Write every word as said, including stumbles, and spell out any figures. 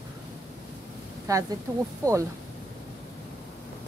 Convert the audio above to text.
'Cause it's too full.